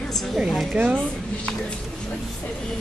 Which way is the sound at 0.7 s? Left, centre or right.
Right.